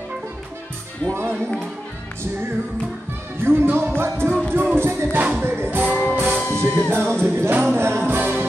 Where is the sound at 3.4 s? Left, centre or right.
Right.